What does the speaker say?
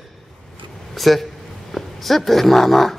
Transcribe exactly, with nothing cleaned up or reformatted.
Sit. Sit, big mama.